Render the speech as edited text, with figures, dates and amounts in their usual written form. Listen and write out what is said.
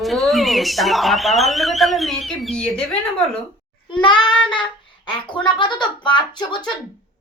টাকা পাওয়ার লোভে তাহলে মেয়েকে বিয়ে দেবে না বলো? না না, এখন আপাতত 5-6 বছর।